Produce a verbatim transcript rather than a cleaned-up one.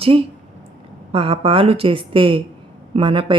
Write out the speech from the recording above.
పాపాలు చేస్తే మనపై.